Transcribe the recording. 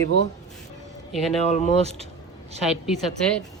দিব। এখানে almost 60 piece আছে।